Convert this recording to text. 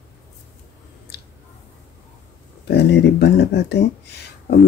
पहले रिबन लगाते हैं। अब।